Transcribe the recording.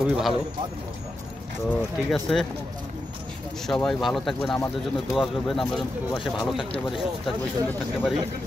খুবই ভালো। তো ঠিক আছে, সবাই ভালো থাকবেন, আমাদের জন্য দোয়া করবেন, আমরা যেন প্রবাসে ভালো থাকতে পারি, সুস্থ থাকতে পারি, সুন্দর থাকতে পারি।